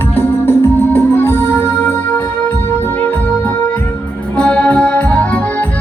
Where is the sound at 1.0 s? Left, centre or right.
Left.